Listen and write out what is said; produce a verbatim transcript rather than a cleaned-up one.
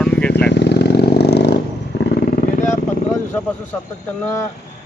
म्हणून घेतला. गेल्या पंधरा दिवसापासून सातत्यानं.